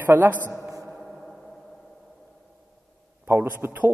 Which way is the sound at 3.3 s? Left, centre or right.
Right.